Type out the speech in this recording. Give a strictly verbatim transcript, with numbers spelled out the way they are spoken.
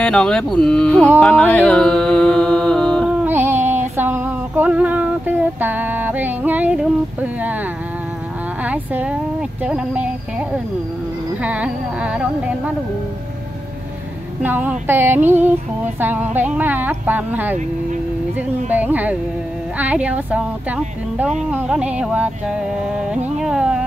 น้องเอ้ยปุ่นปันไอเออ Song con nó thứ ta về ngay đum bừa ai sớ chớ năn mẹ khẽ ửn hà hưa đón đèn má đủ nong tè mi khổ sang bén ma pan hở dưng bén hở ai đeo song trắng cứng đông đó nè hoa trời.